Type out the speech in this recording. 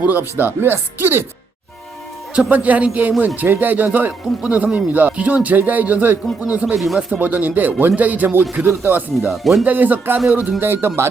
보러 갑시다. Let's get it! 첫 번째 할인 게임은 젤다의 전설 꿈꾸는 섬입니다. 기존 젤다의 전설 꿈꾸는 섬의 remaster 버전인데 원작의 제목을 그대로 따왔습니다. 원작에서 카메오로 등장했던.